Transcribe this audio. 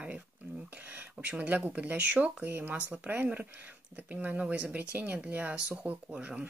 В общем, и для губ, и для щек, и масло-праймер. Я так понимаю, новое изобретение для сухой кожи.